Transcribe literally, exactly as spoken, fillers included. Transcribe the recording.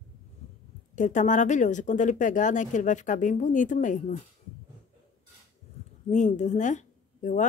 Que ele tá maravilhoso. Quando ele pegar, né, que ele vai ficar bem bonito mesmo. Lindo, né? Eu